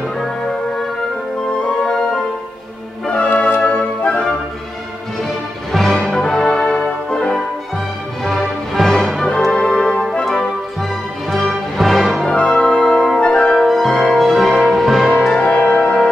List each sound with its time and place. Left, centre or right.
1.6 s music: left
3.1 s music: left
5.7 s music: centre
6.1 s music: centre
8.2 s music: centre
9.5 s music: centre
11.2 s music: centre
12.4 s music: centre
13.6 s music: centre
15.3 s music: left